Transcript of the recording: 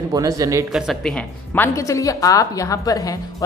Bonus generate कर सकते हैं। मान के चलिए आप यहाँ पर हैं और